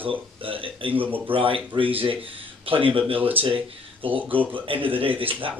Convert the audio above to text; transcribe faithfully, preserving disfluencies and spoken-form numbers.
I thought uh, England were bright, breezy, plenty of mobility. They looked good, but end of the day, this that.